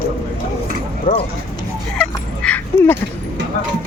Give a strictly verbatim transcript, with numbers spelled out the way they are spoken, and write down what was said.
Bro.